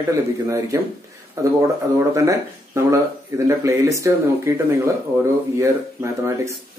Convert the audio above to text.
ലഭിക്കുന്നതായിരിക്കും. അതുപോലെ തന്നെ നമ്മൾ ഇതിന്റെ പ്ലേലിസ്റ്റ് നോക്കിയിട്ട് നിങ്ങൾ ഓരോ ഇയർ മാത്തമാറ്റിക്സ്.